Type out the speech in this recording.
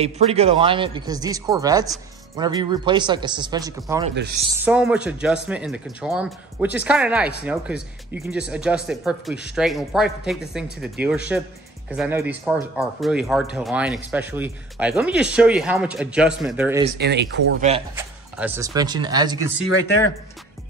A pretty good alignment, because these Corvettes, whenever you replace like a suspension component, there's so much adjustment in the control arm, which is kind of nice, you know, because you can just adjust it perfectly straight. And we'll probably have to take this thing to the dealership, because I know these cars are really hard to align, especially like, let me just show you how much adjustment there is in a Corvette suspension. As you can see right there,